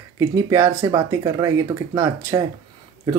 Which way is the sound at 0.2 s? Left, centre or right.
Centre.